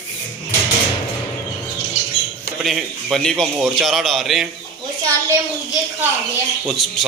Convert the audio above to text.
अपने बन्नी को हम और चारा डाल रहे हैं। वो साले मुर्गे खा गए। वो।